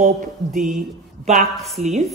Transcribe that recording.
Up the back sleeve.